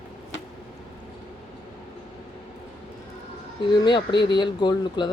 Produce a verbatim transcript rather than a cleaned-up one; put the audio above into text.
இதுவுமே அப்படியே real gold லுக்கில் தான்.